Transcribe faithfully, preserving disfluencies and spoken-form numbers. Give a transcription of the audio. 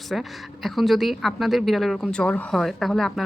এখন যদি আপনাদের বিড়ালের এরকম জ্বর হয়, তাহলে আপনারা।